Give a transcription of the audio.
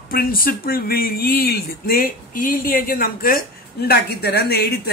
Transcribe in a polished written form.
Principal will yield. Yield വെച്ചാൽ നമുക്ക് ഉണ്ടാക്കിത്തരാൻ, നേടിത്തരാൻ.